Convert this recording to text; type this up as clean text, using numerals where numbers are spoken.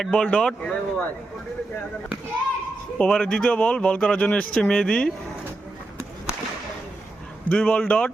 এক ball dot. ওভারের দ্বিতীয় বল, বল করার জন্য এসেছে মেহেদি। দুই বল ডট।